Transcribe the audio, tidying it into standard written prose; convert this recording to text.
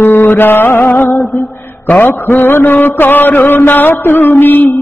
অপরাধ কখনো করো না তুমি।